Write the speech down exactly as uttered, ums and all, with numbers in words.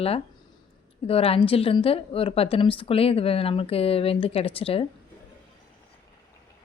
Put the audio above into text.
இது ஒரு அஞ்சுலேருந்து ஒரு பத்து நிமிஷத்துக்குள்ளேயே இது நமக்கு வெந்து கிடச்சிரு.